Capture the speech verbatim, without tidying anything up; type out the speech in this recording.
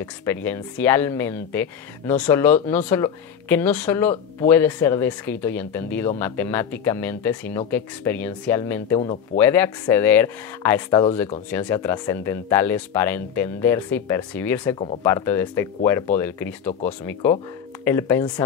Experiencialmente, no solo, no solo, que no solo puede ser descrito y entendido matemáticamente, sino que experiencialmente uno puede acceder a estados de conciencia trascendentales para entenderse y percibirse como parte de este cuerpo del Cristo cósmico. El pensamiento.